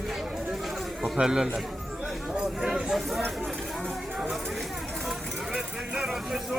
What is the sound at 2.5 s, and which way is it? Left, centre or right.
Speech, centre.